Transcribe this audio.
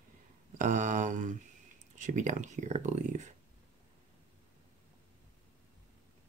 Should be down here, I believe.